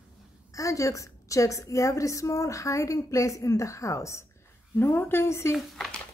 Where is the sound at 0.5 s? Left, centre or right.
Left.